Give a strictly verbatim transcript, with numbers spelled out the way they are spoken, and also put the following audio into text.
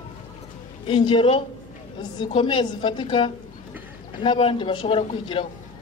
Ingero zikomeye zifatika n'abandi bashobora kwigiraho.